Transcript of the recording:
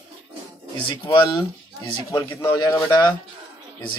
Is equal कितना हो जाएगा बेटा? इज